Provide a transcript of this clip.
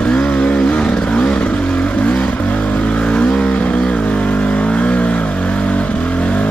(no speech)